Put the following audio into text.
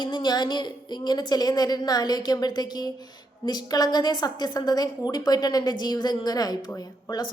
ഇന്ന് ഞാൻ ഇങ്ങനെ ചില നേരം ഇരുന്ന് ആലോചിക്കുമ്പോഴത്തേക്ക് നിഷ്കളങ്കതയും സത്യസന്ധതയും കൂടിപ്പോയിട്ടാണ് എന്റെ ജീവിതം ഇങ്ങനെ ആയിപ്പോയത്. ഉള്ള.